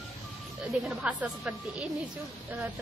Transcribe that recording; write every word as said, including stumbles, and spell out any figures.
Dengan bahasa seperti ini juga.